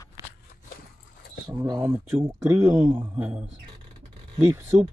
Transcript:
សម្លម្ជូរគ្រឿង beef soup.